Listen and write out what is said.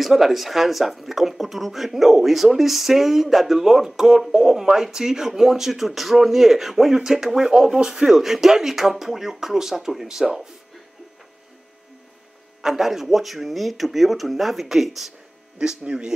It's not that his hands have become kuturu. No, he's only saying that the Lord God Almighty wants you to draw near. When you take away all those filth, then he can pull you closer to himself. And that is what you need to be able to navigate this new year.